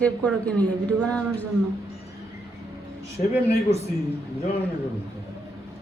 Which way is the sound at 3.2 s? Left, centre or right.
Left.